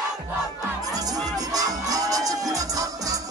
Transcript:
And she wicked and hard and she full of champion.